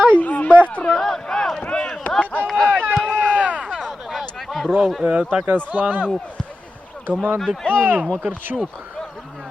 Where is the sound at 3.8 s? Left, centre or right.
Centre.